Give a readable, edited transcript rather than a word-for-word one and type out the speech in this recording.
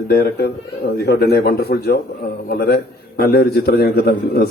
Director, you have done a wonderful job. വളരെ നല്ലൊരു ചിത്രം ഞങ്ങൾക്ക്.